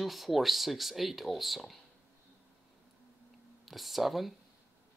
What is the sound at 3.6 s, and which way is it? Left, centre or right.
Speech, centre.